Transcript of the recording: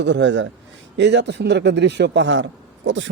হয়ে যায়। এই যে এত সুন্দর একটা দৃশ্য, পাহাড় কত।